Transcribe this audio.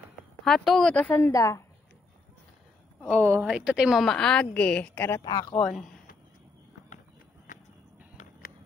Hato ta sanda. Oh, ito ta imaw maagi, kara't akon.